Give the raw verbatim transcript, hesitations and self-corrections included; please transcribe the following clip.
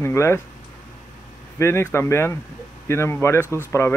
En inglés. Phoenix también tiene varias cosas para ver.